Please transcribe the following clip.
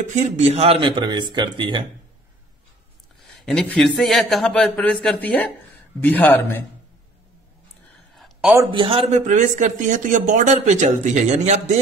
फिर बिहार में प्रवेश करती है। यानी फिर से यह कहां पर प्रवेश करती है? बिहार में। और बिहार में प्रवेश करती है तो यह बॉर्डर पे चलती है। यानी आप देख